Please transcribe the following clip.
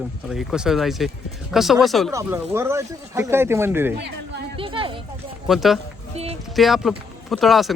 आता हे कसं जायचंय, कसं वसवलं? आपलं वर जायचं. ते काय ते मंदिर आहे? कोणतं? ते आपलं पुतळा असेल.